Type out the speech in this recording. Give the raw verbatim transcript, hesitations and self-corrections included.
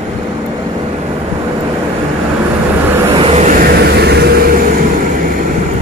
(no speech)